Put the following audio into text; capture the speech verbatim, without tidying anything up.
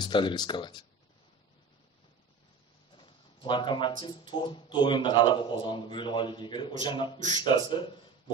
Стали рисковать. Lokomotiv to'rtta o'yinda g'alaba qozondi bu yil Oliy ligada. O'shandan uchtasi.